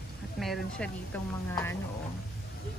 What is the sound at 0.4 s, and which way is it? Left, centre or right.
A woman's voice, centre.